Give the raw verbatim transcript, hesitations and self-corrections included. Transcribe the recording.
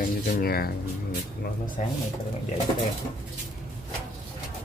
Vô trong nhà nó, nó sáng này cho các bạn dễ xem.